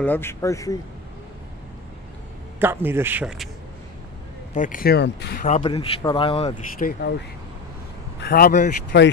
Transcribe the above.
Loves parsley. Got me this shirt. Back here in Providence, Rhode Island at the State House. Providence Place.